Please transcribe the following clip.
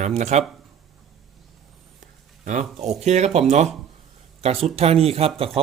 ามนะครับ เอาโอเคครับผมเนาะ กสุดท้ายนี้ครับก็ขอ